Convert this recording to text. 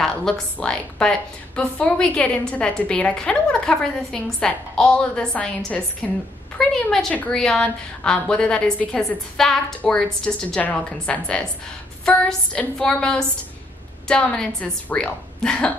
That looks like. But before we get into that debate, I kind of want to cover the things that all of the scientists can pretty much agree on, whether that is because it's fact or it's just a general consensus. First and foremost, dominance is real.